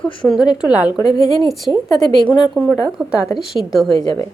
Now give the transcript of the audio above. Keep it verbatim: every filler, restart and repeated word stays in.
খুব সুন্দর একটু লাল করে ভেজে নিচ্ছি, তাতে বেগুন আর কুমড়োটা খুব তাড়াতাড়ি সিদ্ধ হয়ে যাবে।